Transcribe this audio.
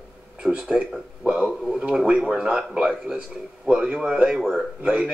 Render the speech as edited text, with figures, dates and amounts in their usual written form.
True statement. Well, we were not blacklisting. Well, you were. They were.